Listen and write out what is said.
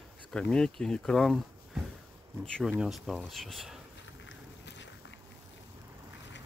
Скамейки, экран. Ничего не осталось сейчас.